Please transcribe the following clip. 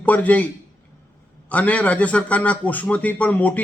ઉપર જઈ અને રાજ્ય સરકારના કોષમાંથી પણ મોટી.